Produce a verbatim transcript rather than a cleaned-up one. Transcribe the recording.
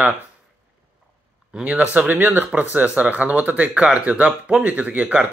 Не на современных процессорах, а на вот этой карте, да, помните такие карты?